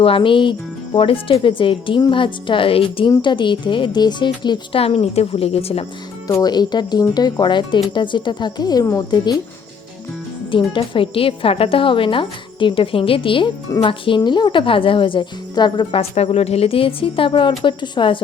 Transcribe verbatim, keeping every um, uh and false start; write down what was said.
তো আমি এই পরের স্টেপে যে ডিম ভাজটা, এই ডিমটা দিতে দিয়ে সেই ক্লিপসটা আমি নিতে ভুলে গেছিলাম। তো এইটা ডিমটা ওই কড়াইয়ের তেলটা যেটা থাকে এর মধ্যে দিয়ে ডিমটা ফেটিয়ে, ফাটাতে হবে না, ডিমটা ভেঙে দিয়ে মাখিয়ে নিলে ওটা ভাজা হয়ে যায়। তারপরে পাস্তাগুলো ঢেলে দিয়েছি, তারপরে অল্প একটু সয়া।